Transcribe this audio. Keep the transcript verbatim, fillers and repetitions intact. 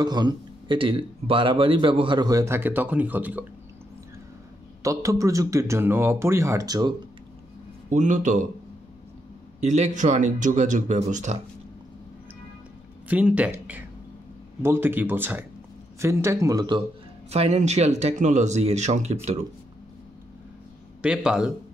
যখন এটির বাড়াবাড়ি ব্যবহার হয়ে থাকে তখনই ক্ষতিকর। তথ্য প্রযুক্তির জন্য অপরিহার্য উন্নত ইলেকট্রনিক যোগাযোগ ব্যবস্থা। ফিনটেক বলতে কী বোঝায়? ফিনটেক মূলত ফাইন্যান্সিয়াল টেকনোলজি এর সংক্ষিপ্ত রূপ। পেপাল।